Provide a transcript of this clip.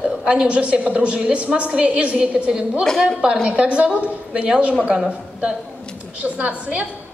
Они уже все подружились в Москве, из Екатеринбурга. Парня как зовут? Даниил Жумаканов. Да. 16 лет.